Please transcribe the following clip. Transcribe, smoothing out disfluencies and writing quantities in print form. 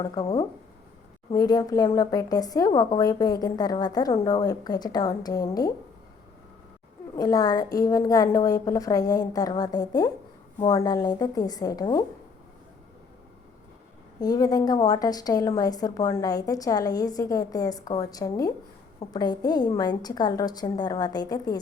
ఉడకవు. Medium ఫ్లేమ్లో పెట్టేసి ఒకవైపు వేగిన తర్వాత రెండో వైపుకి అయితే టర్న్ చేయండి. ఇలా ఈవెన్గా అన్ని వైపులా ఫ్రై అయిన తర్వాత అయితే బోండాలను అయితే తీసేయడమే. ఈ విధంగా వాటర్ స్టైల్ మైసూర్ బోండా అయితే చాలా ఈజీగా అయితే వేసుకోవచ్చండి. ఇప్పుడైతే ఈ మంచి కలర్ వచ్చిన తర్వాత అయితే.